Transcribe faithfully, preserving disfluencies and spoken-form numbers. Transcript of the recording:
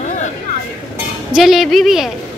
जलेबी भी है।